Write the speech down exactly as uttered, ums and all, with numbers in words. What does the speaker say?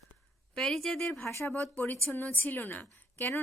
প্যারীচাঁদের ভাষাবোধ পরিচ্ছন্ন ছিল না, কেন।